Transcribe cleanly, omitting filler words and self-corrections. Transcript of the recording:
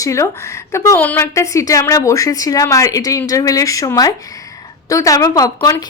তারপর অন্য একটা সিটে আমরা বসেছিলাম, আর এটা ইন্টারভেলের সময়। তো তারপর পপকর্ন।